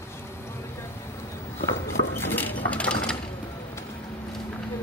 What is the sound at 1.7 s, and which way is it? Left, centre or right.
Dishes, left.